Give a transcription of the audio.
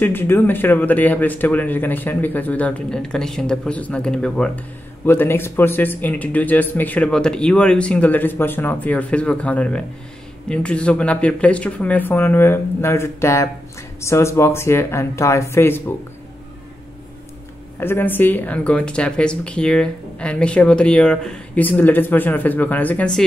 To do, make sure about that you have a stable internet connection, because without internet connection the process is not going to be work. Well, the next process you need to do, just make sure about that you are using the latest version of your Facebook account anyway. You need to just open up your Play Store from your phone anyway. Now you tap search box here and type Facebook. As you can see, I'm going to tap Facebook here and make sure about that you are using the latest version of Facebook account. As you can see,